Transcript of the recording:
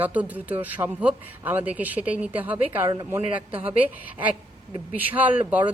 যত দ্রুত সম্ভব আমাদেরকে সেটাই নিতে হবে, কারণ মনে রাখতে হবে এক বিশাল বড়।